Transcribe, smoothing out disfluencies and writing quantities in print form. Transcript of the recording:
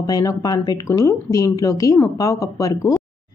పైన ఒక పాన్ పెట్టుకుని దీంట్లోకి 3/4 కప్పు వరకు.